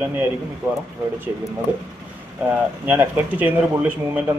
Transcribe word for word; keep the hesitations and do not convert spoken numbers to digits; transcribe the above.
തന്നെയായിരിക്കും മിക്കവാറും ട്രേഡ് ചെയ്യുന്നത്. ഞാൻ എക്സ്പെക്ട് ചെയ്യുന്നൊരു ബുള്ളിഷ് മൂവ്മെൻറ്റ്.